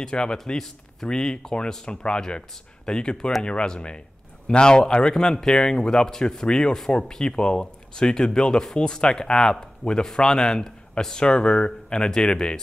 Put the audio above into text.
Need to have at least 3 cornerstone projects that you could put on your resume. Now, I recommend pairing with up to 3 or 4 people so you could build a full stack app with a front end, a server, and a database.